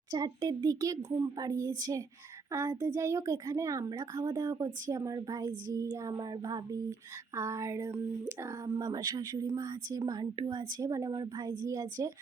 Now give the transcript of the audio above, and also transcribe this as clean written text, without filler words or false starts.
4টের দিকে ঘুম পাড়িয়েছে। তো যাই হোক, এখানে আমরা খাওয়া দাওয়া করছি, আমার ভাইঝি, আমার ভাবি আর আমার শাশুড়ি মা আছে, মান্টু আছে, মানে আমার ভাইঝি আছে।